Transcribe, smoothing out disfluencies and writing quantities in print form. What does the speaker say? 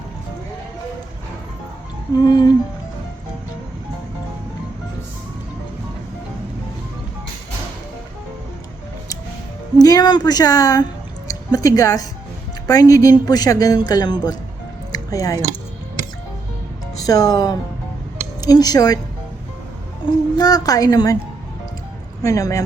Hindi naman po siya matigas, pero hindi din po siya ganun kalambot. Kaya yun. So, in short, nakakain naman. Ano, may